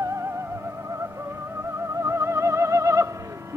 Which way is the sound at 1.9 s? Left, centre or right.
Right.